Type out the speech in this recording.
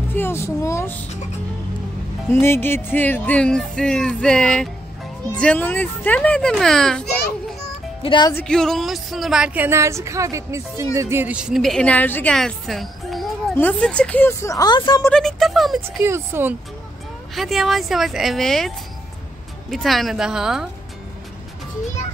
Yapıyorsunuz? Ne getirdim size? Canın istemedi mi? Birazcık yorulmuşsundur, belki enerji kaybetmişsindir diye düşündüm. Bir enerji gelsin. Nasıl çıkıyorsun? Aa, sen buradan ilk defa mı çıkıyorsun? Hadi yavaş yavaş, evet. Bir tane daha.